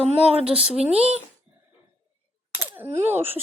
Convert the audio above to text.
Морда свині. Ну, щось.